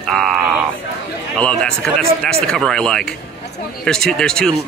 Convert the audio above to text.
Ah, I love that. That's the cover I like. There's two.